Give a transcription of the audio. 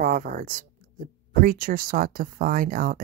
Proverbs. The preacher sought to find out.